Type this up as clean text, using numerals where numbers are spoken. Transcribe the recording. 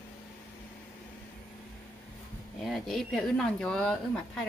Chị ít ư non cho ư mà thay.